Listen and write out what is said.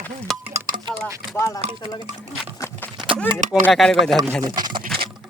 পোঙ্গা কারে কয় ধান ধান।